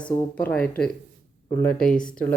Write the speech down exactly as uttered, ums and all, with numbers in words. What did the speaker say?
സൂപ്പറായിട്ട് ഉള്ള ടേസ്റ്റുള്ള.